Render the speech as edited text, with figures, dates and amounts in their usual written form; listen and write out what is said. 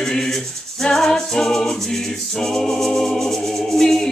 That told me so.